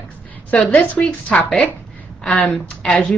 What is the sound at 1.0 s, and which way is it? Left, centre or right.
A woman's voice, centre.